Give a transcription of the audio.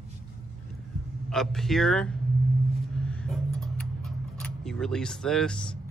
Up here, you release this.